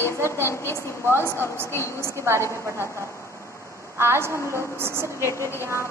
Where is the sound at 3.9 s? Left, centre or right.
Right.